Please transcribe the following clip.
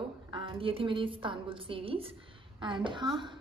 And ये थी मेरी Istanbul series. And हाँ।